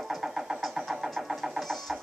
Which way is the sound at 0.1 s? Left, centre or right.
Centre.